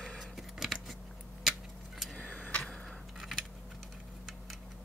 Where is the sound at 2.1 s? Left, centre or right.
Left.